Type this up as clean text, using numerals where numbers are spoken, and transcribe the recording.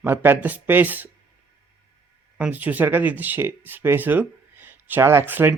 మరి పెద్ద స్పేస్ ఉంది చూసారు కదా, ఇది స్పేస్ చాలా ఎక్సలెంట్.